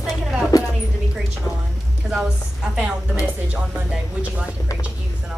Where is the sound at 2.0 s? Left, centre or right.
Centre.